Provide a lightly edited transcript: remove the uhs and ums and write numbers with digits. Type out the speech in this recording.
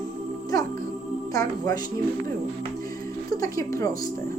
Tak, tak właśnie by było. To takie proste.